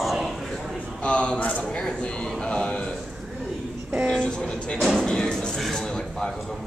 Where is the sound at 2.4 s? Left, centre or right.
Centre.